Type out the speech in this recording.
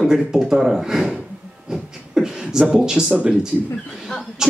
Он говорит, 1,5. За полчаса долетим.